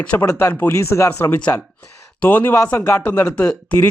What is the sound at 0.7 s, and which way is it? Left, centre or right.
Speech, left.